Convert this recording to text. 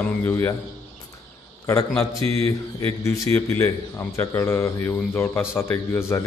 जाणून घेऊया. कडकनाथची एक दिवसीय पिले आमच्याकडं येऊन जवळपास 7 एक दिवस झाले.